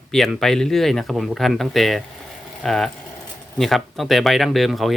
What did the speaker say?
เปลี่ยนไปเรื่อยๆนะครับผมทุกท่านตั้งแต่ นี่ครับตั้งแต่ใบดั้งเดิมเขา